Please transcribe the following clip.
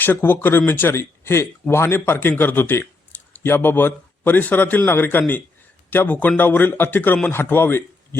शिक्षक व कर्मचारी हे वाहने पार्किंग करत होते. याबाबत परिसरातील नागरिकांनी त्या भूखंडावरील अतिक्रमण हटवावे.